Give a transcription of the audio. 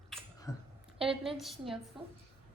Evet, ne düşünüyorsun?